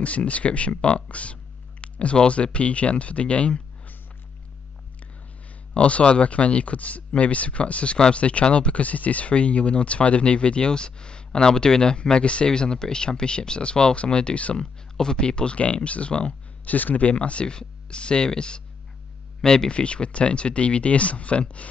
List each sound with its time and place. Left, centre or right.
0.0 s speech: left
1.0 s a sound: left
2.1 s speech: left
5.8 s speech: left
16.6 s speech: left